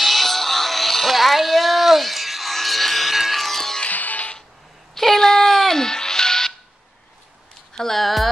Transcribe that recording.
Where are you? Kaylin! Hello?